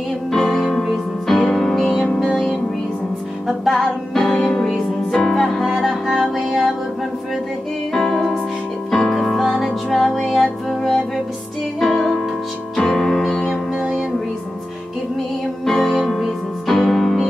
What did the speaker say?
A million reasons, give me a million reasons, about a million reasons. If I had a highway, I would run for the hills. If you could find a dry way, I'd forever be still. But you give me a million reasons, give me a million reasons, give me.